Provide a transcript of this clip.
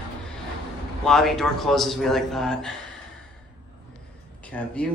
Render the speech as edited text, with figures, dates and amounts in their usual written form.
Lobby door closes, we like that. Cab view.